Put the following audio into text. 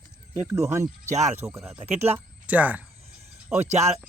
એક ડોહાન ચાર છોકરા હતા. કેટલા? ચાર. હવે ચાર.